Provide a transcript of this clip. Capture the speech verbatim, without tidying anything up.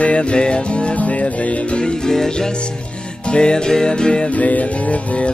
V V V V V V H S V V V V V V.